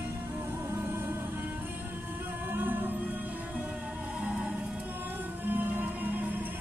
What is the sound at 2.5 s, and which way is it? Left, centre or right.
Music, right.